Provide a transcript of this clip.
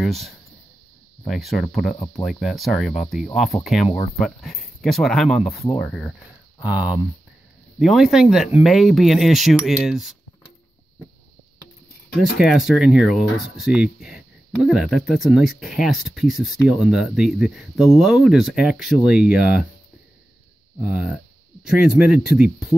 If I sort of put it up like that. Sorry about the awful camwork, but guess what? I'm on the floor here. The only thing that may be an issue is this caster in here. We'll see. Look at that. That's a nice cast piece of steel, and the load is actually transmitted to the